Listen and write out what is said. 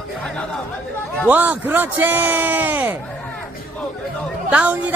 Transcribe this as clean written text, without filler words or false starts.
와, 그렇지! 다운이다.